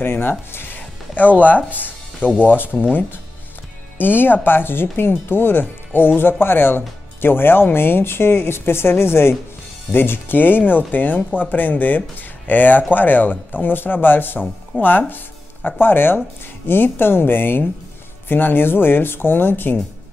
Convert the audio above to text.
Treinar é o lápis, que eu gosto muito, e a parte de pintura ou uso aquarela, que eu realmente especializei. Dediquei meu tempo a aprender aquarela. Então meus trabalhos são com lápis, aquarela e também finalizo eles com nanquim.